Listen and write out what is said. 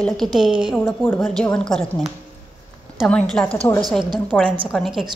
की ते एवढं पोटभर जेवण करत नाही. तर म्हटलं आता थोडंसं एक दोन पोळ्यांचं कणिक.